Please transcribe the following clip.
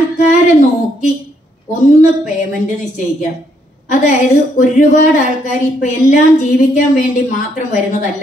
ആൾക്കാരെ നോക്കി ഒന്ന് പേയ്മെന്റ് നിശ്ചയിക്കാം. അതായത് ഒരുപാട് ആൾക്കാർ ഇപ്പൊ എല്ലാം ജീവിക്കാൻ വേണ്ടി മാത്രം വരുന്നതല്ല.